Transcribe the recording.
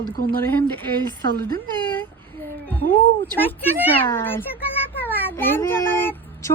Aldık onları, hem de Elsa'lı, değil mi? Oo, çok güzel. Çikolata var. Ben Evet.